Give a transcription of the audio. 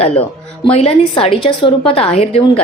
आलं. महिलांनी साडीच्या स्वरूपात आहेर देऊन.